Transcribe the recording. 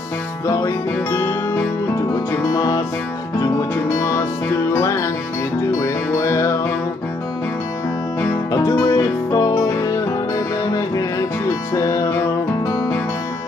All you can do, do what you must, do what you must do, and you do it well. I'll do it for you, honey, baby, can't you tell?